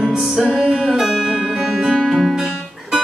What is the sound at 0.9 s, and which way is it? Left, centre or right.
Music, centre.